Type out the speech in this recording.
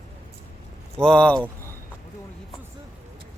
와우.